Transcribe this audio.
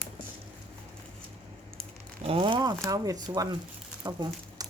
อ๋อ ท้าวเวสสุวรรณครับผม